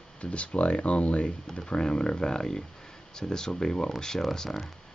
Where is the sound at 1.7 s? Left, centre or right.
Left.